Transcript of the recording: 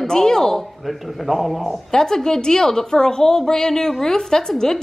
Deal. They took it all off. That's a good deal for a whole brand new roof. That's a good